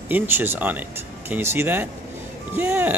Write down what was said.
Inches on it. Can you see that? Yeah.